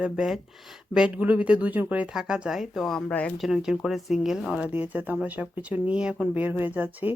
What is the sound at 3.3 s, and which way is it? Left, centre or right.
Speech, centre.